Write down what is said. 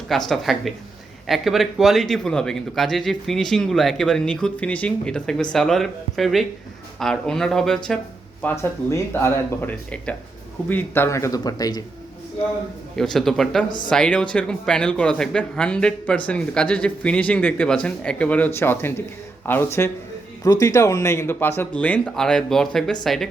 কাজটা থাকবে। একেবারে কোয়ালিটিফুল হবে কিন্তু কাজের যে ফিনিশিংগুলো একেবারে নিখুঁত ফিনিশিং। এটা থাকবে সালোয়ারের ফেব্রিক, আর ওড়নাটা হবে হচ্ছে 5 হাত লেন্থ আর এক বহরের একটা খুবই দারুণ একটা দোপাট্টা। এই যে এ হচ্ছে দোপাট্টা, সাইডে হচ্ছে এরকম প্যানেল করা থাকবে। 100% কিন্তু কাজের যে ফিনিশিং দেখতে পাচ্ছেন একেবারে হচ্ছে অথেন্টিক। আর হচ্ছে প্রতিটা ওড়নায় কিন্তু 5 হাত লেন্থ 2.5 হাত বহর থাকবে, সাইডে।